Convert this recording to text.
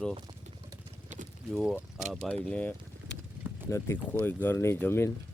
જુઓ, આ ભાઈને નથી કોઈ ઘરની જમીન.